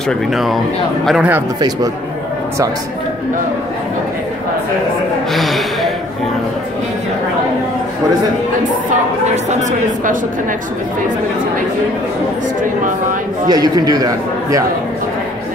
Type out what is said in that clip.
Rugby, no. I don't have the Facebook. It sucks. Yeah. What is it? There's some sort of special connection with Facebook to make you stream online. Yeah, you can do that. Yeah.